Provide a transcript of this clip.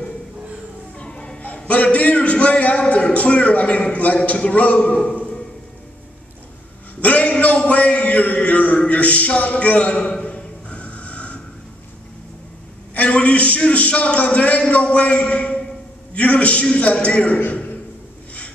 But a deer's way out there, clear, I mean, like to the road. There ain't no way your shotgun, and when you shoot a shotgun, there ain't no way you're going to shoot that deer.